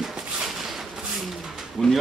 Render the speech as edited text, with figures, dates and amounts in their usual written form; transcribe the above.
União.